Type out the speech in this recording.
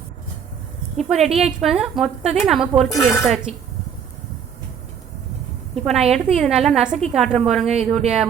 இப்போ ரெடி ஆகிடுச்சு பாருங்க. மொத்தத்தையும் நம்ம பொரிச்சு எடுத்தாச்சு. இப்போ நான் எடுத்து இது நல்லா நசுக்கி காட்டுறேன் பாருங்க. இதோடைய